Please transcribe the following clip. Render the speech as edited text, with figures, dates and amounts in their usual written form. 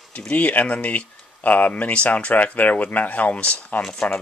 DVD, and then the mini soundtrack there with Matt Helms on the front of